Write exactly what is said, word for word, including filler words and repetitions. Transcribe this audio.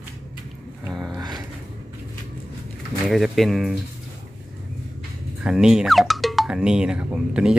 อ่า นี่ก็จะเป็น ฮันนี่นะครับฮันนี่นะครับผมตัวนี้